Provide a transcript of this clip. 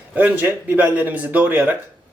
Önce biberlerimizi doğrayarak